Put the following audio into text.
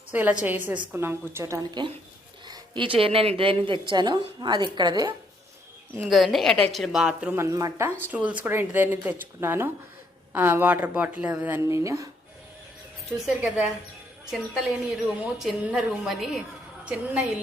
So ఇలా chairs వేసుకున్నాం కూర్చోటానికి. ఈ చైర్ నేను ఇంటి దగ్గర నుంచి తెచ్చాను, అది ఇక్కడది. ఇంకోండి అటాచ్డ్ బాత్రూమ్ అనమాట. స్టూల్స్ కూడా ఇంటి దగ్గర నుంచి తెచ్చుకున్నాను, వాటర్ బాటిల్ అవన్నీ. చూసారు కదా, చింతలేని రూము, చిన్న రూమ్ అని చిన్న ఇల్లు.